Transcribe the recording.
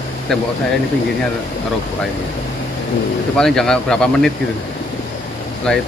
Tembok saya ini pinggirnya roboh airnya. Itu paling jangka berapa menit gitu. Setelah itu.